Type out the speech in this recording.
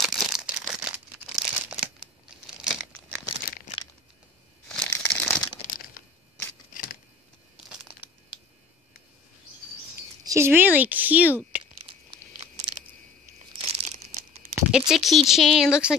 She's really cute. It's a keychain. It looks like